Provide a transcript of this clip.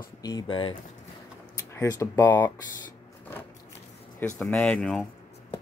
From eBay. Here's the box. Here's the manual.